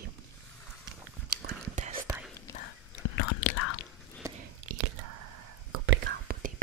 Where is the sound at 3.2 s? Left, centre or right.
Left.